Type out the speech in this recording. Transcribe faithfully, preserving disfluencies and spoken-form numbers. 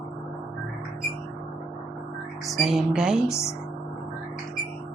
So, ayan guys.